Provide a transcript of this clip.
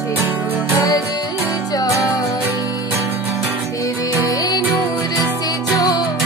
हर जाई, तेरे नूर से जो।